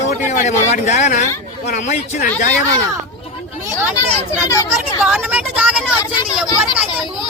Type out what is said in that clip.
వాడి జాగానా? మన అమ్మాయి ఇచ్చింది జాగా ఏమన్నా? అంటే ప్రతి ఒక్కరికి గవర్నమెంట్ జాగానే వచ్చింది. ఎవరికైతే భూమి.